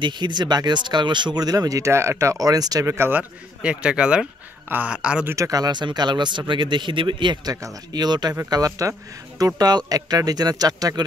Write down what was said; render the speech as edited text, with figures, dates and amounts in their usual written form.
দেখিয়ে দিচ্ছি, বাকি জাস্ট কালারগুলো শো করে দিলাম। এই যেটা একটা অরেঞ্জ টাইপের কালার, এই একটা কালার, আর আরও দুইটা কালার আছে, আমি কালারগুলো আপনাকে দেখিয়ে দেবো। এই একটা কালার, ইয়েলো টাইপের কালারটা, টোটাল একটা ডিজাইনের চারটা করে।